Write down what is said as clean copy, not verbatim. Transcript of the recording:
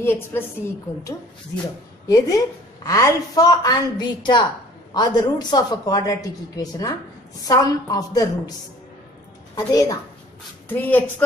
Bx plus c equal to 0. எது? Alpha and beta are the roots of a quadratic equation, sum of the roots. அதே தான் 3x.